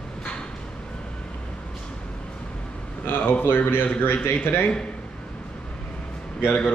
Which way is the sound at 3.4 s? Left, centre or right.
Left.